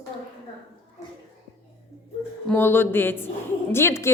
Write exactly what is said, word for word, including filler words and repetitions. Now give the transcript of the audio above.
Молодець. Дітки,